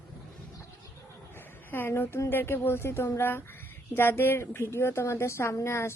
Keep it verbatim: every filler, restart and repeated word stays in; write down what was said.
হ্যাঁ, নতুনদেরকে বলছি, তোমরা যাদের ভিডিও তোমাদের সামনে আসে।